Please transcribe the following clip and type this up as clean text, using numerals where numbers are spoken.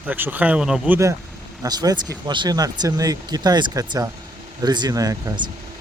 Так що хай воно буде. На шведських машинах це не китайська ця резина якась.